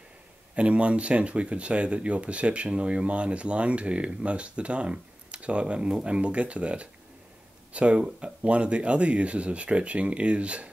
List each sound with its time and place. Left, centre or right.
0.6 s speech: right